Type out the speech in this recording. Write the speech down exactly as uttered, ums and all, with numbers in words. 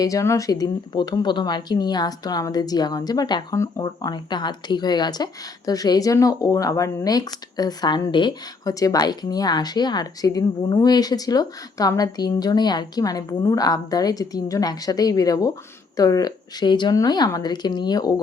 সেই জন্য সেদিন প্রথম প্রথম আর কি নিয়ে আসতো না আমাদের জিয়াগঞ্জে, বাট এখন ওর অনেকটা হাত ঠিক হয়ে গেছে। তো সেই জন্য ও আবার নেক্সট সানডে হচ্ছে বাইক নিয়ে আসে। আর সেদিন বুনুও এসেছিলো, তো আমরা তিনজনেই আর কি, মানে বুনুর আবদারে যে তিনজন একসাথেই বেরোবো, তো সেই জন্যই আমাদেরকে নিয়ে ও।